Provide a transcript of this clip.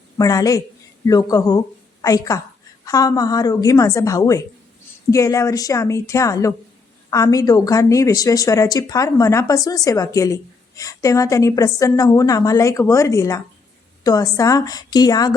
म्हणाले, लोक हो, ऐका, हा महारोगी माझा भाऊ आहे. गेल्या वर्षी आम्ही इथे आलो. आम्ही दोघांनी विश्वेश्वराची फार मनापासून सेवा केली. तेव्हा त्यांनी प्रसन्न होऊन आम्हाला एक वर दिला. तो असा की या.